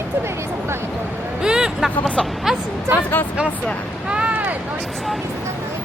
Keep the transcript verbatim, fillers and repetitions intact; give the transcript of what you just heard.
세인트메리 성당 있거든. 응, 나 가봤어. 아, 진짜? 가봤어, 가봤어, 가봤어. 아, 너의 추억이 생각나네.